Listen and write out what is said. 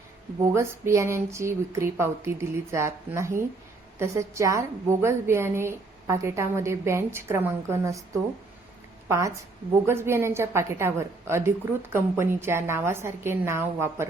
Bogus बियाण्यांची विक्री पावती दिली जात नाही. तसंच 4, बोगस बियाणे पाकिटामध्ये बॅच क्रमांक नसतो. 5, बोगस बियाण्यांच्या पाकिटावर अधिकृत कंपनीच्या नावासारखे नाव वापर.